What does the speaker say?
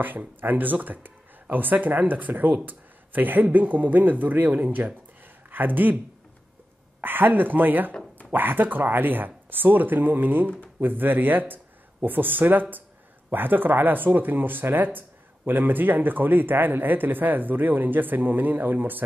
الرحم عند زوجتك أو ساكن عندك في الحوض، فيحل بينكم وبين الذرية والإنجاب. هتجيب حلة مية وهتقرأ عليها سورة المؤمنين والذاريات وفصلت، وهتقرأ عليها سورة المرسلات، ولما تيجي عند قوله تعالى الآيات اللي فيها الذرية والإنجاب في المؤمنين أو المرسلات.